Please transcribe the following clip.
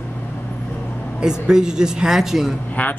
It's basically just hatching.